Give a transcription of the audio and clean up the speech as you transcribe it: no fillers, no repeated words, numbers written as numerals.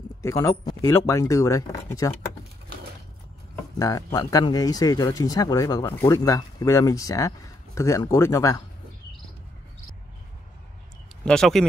cái con ốc inox 304 vào đây, được chưa? Đấy, bạn căn cái IC cho nó chính xác vào đấy và các bạn cố định vào. Thì bây giờ mình sẽ thực hiện cố định nó vào. Rồi sau khi mình